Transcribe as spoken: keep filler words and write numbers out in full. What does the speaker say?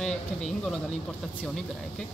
Che vengono dalle importazioni greche.